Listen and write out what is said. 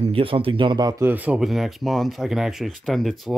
Get something done about this over the next month, I can actually extend its